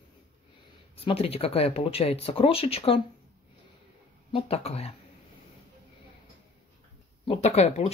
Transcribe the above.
Смотрите, какая получается крошечка. Вот такая. Вот такая получается.